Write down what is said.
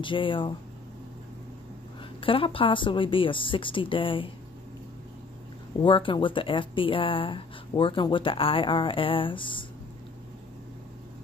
Jail? Could I possibly be a 60-day working with the FBI, working with the IRS?